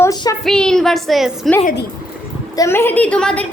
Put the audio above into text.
Shafin versus মেহেদি। তো মেহেদি তোমাদের।